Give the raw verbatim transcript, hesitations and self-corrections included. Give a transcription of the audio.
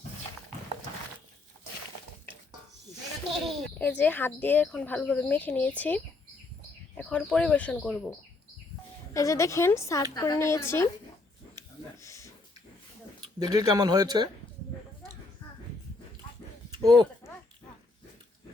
এই যে হাত দিয়ে এখন ভালোভাবে মেখে নিয়েছি, এখন পরিবেশন করব। এই যে দেখেন সার্ভ করে নিয়েছি। দেখি কেমন হয়েছে। ও।